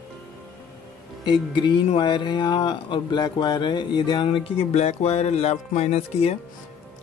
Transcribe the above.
एक green wire है यहाँ और ब्लैक वायर है। ये ध्यान रखिए कि black wire left minus की है।